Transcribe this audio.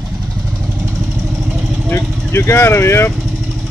You got him, yep.